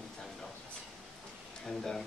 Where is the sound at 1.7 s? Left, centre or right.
Centre.